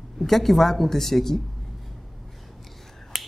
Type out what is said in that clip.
O que é que vai acontecer aqui?